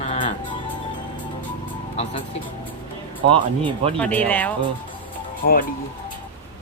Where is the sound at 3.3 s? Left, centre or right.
Centre.